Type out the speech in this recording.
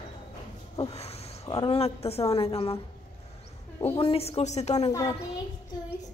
উফ, অরণ লাগতেছে অনেক আমার। উপর নিচ করছি তো অনেকবার।